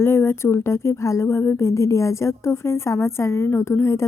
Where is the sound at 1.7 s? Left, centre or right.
Left.